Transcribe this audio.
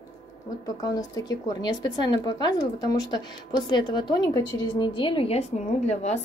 Вот пока у нас такие корни. Я специально показываю, потому что после этого тоника через неделю я сниму для вас.